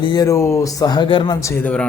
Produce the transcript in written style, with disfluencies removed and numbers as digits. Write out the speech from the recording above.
വലിയൊരു സഹകരണം ചെയ്തവരാണ്.